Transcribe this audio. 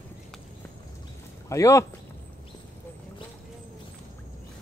Ayo.